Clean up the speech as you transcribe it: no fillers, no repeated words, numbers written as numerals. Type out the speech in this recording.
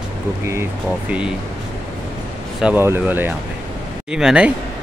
Cookies, coffee सब available है यहाँ पे। जी मैं नहीं।